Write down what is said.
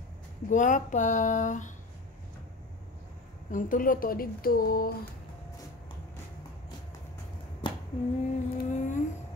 Guwapa. Ang tulo to didto.